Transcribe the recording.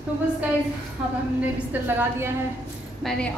तो बस गाइस अब हमने बिस्तर लगा दिया है मैंने।